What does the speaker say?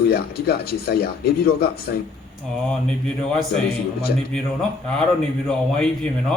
ရ အဓိကအခြေစိုက်ရာ နေပြည်တော်က စံ အော် နေပြည်တော်က စံအိမ်၊ ဟိုမှာ နေပြည်တော်နော်။ ဒါကတော့ နေပြည်တော်အဝိုင်းကြီး ဖြစ်မယ်နော်။